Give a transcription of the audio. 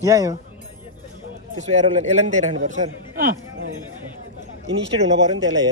यहीँ हो। त्यसो एरोप्लेन यसलाई पनि त्यहीँ राख्नुपर्छ सर। यिनी स्ट्रेट हुन पऱ्यो नि त्यसलाई।